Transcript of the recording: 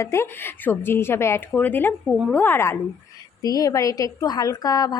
সবজি হিসাবে অ্যাড করে দিলাম কুমড়ো আর আলু দিয়ে। এবার এটা একটু হালকা।